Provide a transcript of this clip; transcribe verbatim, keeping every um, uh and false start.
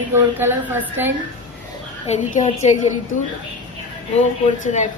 Gold colour first time. এদিকে হচ্ছে এই যে ঋতু, ও করছে দেখো।